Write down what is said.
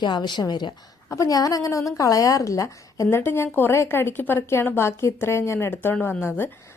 ആവശ്യം വരിക. അപ്പോൾ ഞാൻ അങ്ങനെ ഒന്നും കളയാറില്ല. എന്നിട്ട് ഞാൻ കുറേയൊക്കെ അടുക്കി പറക്കിയാണ് ബാക്കി ഇത്രയും ഞാൻ എടുത്തുകൊണ്ട് വന്നത്.